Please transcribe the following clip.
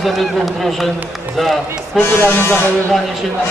Obydwu drużyn za kulturalne zachowywanie się na